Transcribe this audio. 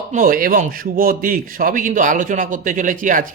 এবং শুভ দিক সবই কিন্তু আলোচনা করতে চলেছি আজ।